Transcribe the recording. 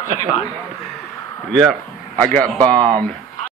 Yep, I got bombed.